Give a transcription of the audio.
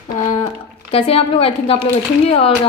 कैसे हैं आप लोग? I think आप लोग अच्छे होंगे। और